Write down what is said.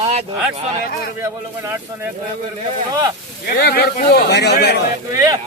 801 રૂપિયા બોલો પણ 801 રૂપિયા બોલો. 21.